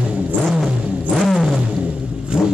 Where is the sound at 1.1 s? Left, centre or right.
Centre.